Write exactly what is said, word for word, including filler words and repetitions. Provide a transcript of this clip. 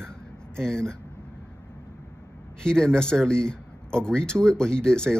And he didn't necessarily agree to it, but he did say